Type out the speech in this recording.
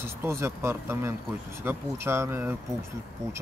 С този апартамент, който сега получаваме.